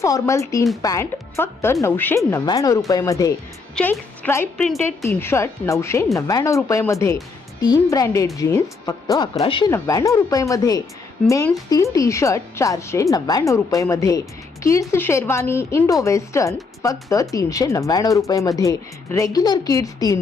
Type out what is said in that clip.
Formal तीन pant फक्त 999 रुपयेमध्ये. Check stripe printed तीन शर्ट 999 रुपयेमध्ये. तीन ब्रँडेड जीन्स फक्त 1199 रुपयेमध्ये. मेन्स तीन T shirt 499 रुपयेमध्ये. Kids sherwani Indo western फक्त 399 रुपयेमध्ये. रेग्युलर किड्स तीन.